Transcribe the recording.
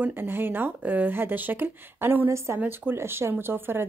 انهينا هذا الشكل. أنا هنا استعملت كل الأشياء المتوفرة.